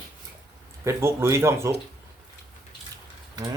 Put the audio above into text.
เฟซบุ๊กลุยท่องสุข